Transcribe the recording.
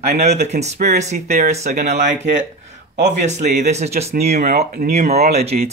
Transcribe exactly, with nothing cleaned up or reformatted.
I know the conspiracy theorists are gonna like it. Obviously, this is just numer- numerology.